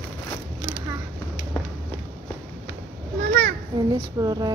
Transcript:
Mama. Ini 10.000.